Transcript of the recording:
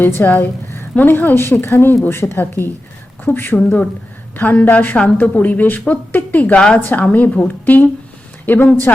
যায়, মনে হয় সেখানেই বসে থাকি। খুব সুন্দর ঠান্ডা শান্ত পরিবেশ, প্রত্যেকটি গাছ আমে ভর্তি এবং।